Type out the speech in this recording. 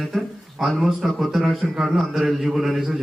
అయితే ఆల్మోస్ట్ ఆ కొత్త రేషన్ కార్డులో అందరు ఎలిజిబుల్ అనేసి.